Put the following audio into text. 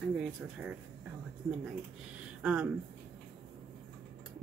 I'm getting so tired. Oh, it's midnight.